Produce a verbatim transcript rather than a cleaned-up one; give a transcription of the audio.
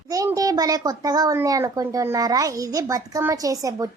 ఇదేంటి భలే కొత్తగా ఉంది అనుకుంటున్నారా? ఇది బతుకమ్మ చేసే బుట్ట.